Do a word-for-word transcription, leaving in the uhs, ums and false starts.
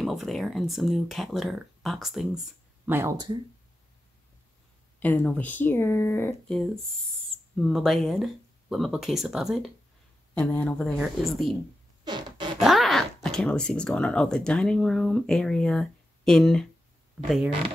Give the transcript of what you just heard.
Over there and some new cat litter box things, my altar. And then over here is my bed with my bookcase above it. And then over there is the, ah, I can't really see what's going on. Oh, the dining room area in there.